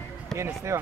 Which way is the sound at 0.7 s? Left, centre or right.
Right.